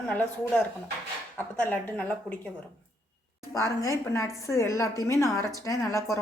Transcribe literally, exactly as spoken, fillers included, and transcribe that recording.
நல்லா சூடாக இருக்கணும். அப்போ தான் லட்டு நல்லா பிடிக்க வரும். பாருங்கள், இப்போ நட்ஸு எல்லாத்தையுமே நான் அரைச்சிட்டேன். நல்லா குறை.